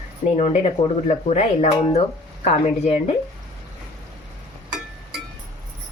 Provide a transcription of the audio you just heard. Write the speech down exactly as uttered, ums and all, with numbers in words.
నేను వండిన కోడిగుడ్ల కూర ఎలా ఉందో కామెంట్ చేయండి.